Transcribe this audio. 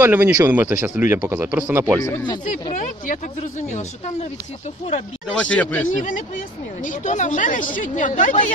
Ви нічого не можете зараз людям показати, просто на пальцях. Оце цей проект, я так зрозуміла, що там навіть світофора Давайте я поясню. Ні, ви не пояснили. Ніхто нам У мене щодня, дайте я.